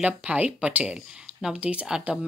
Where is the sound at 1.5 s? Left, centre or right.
Right.